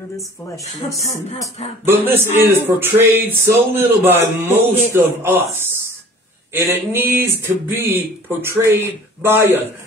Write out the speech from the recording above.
This fleshly suit. But listen, it is portrayed so little by most of us. And it needs to be portrayed by us.